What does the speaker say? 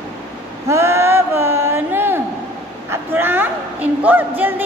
हवन। अब थोड़ा हम इनको जल्दी।